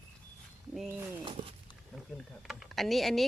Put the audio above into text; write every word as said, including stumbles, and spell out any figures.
นี่ มันขึ้นครับ อันนี้อันนี้